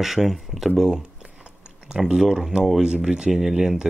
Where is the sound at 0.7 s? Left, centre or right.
Centre.